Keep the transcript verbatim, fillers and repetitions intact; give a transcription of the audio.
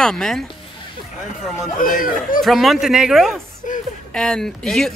Man? I'm from Montenegro. From Montenegro? And you.